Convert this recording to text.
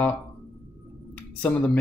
Some of the